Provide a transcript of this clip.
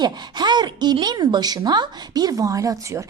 Her ilin başına bir vali atıyor.